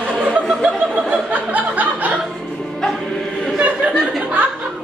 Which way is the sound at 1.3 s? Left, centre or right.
Right.